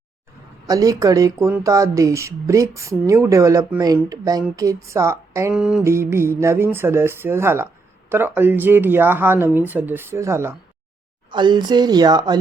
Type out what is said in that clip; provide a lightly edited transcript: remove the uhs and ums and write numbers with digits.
अलीकडे कोणता देश BRICS new development बँकेचा NDB नवीन सदस्य झाला? तर अल्जेरिया हा नवीन सदस्य झाला. अल्जेरिया.